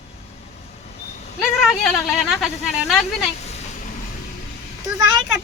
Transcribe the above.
लयच राग यायला लागला ह्या नाकाच्या साड्या, नाक बी नाही. तुझं आहे का?